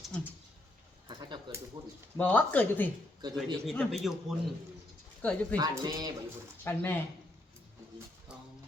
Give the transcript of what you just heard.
หากเขาเจ้าเกิดอยู่พุ่น บอกว่าเกิดอยู่พี่ เกิดอยู่พี่ เกิดอยู่พี่แต่ไปอยู่พุ่น เกิดอยู่พี่ บ้านแม่บ่อยู่พุ่น บ้านแม่ อ๋อ